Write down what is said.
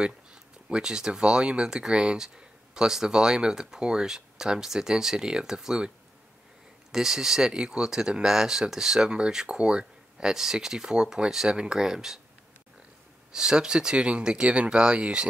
Which is the volume of the grains plus the volume of the pores times the density of the fluid. This is set equal to the mass of the submerged core at 64.7 grams. Substituting the given values